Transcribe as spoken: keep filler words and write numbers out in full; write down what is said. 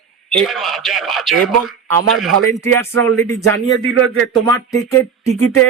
জয় মা, জয় মা, জয় মা। এবং আমার ভলেন্টিয়ার্সরা অলরেডি জানিয়ে দিল যে তোমার টিকিট টিকিটে।